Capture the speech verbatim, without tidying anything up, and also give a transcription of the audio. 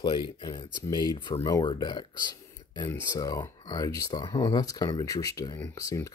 plate, and it's made for mower decks. And so I just thought, oh, that's kind of interesting. Seems